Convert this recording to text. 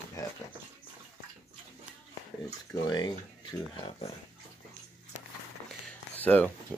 Happen. It's going to happen. So,